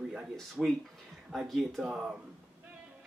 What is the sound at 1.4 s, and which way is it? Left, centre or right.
Speech, centre.